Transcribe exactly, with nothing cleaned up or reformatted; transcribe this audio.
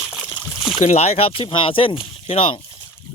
ขึ้นหลายครับสิบห้าเส้นพี่น้อง